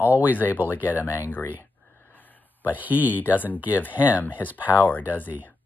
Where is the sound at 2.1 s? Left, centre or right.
Left.